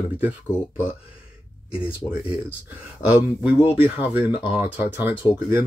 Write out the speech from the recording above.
To be difficult, but it is what it is. We will be having our Titanic talk at the end.